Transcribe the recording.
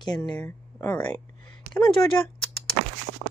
In there. All right. Come on, Georgia.